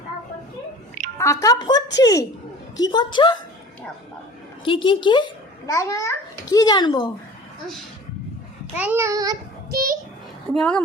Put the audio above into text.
আকাপ করছি। কি করছো? কি কি কি কি জানবো? তুমি আমাকে।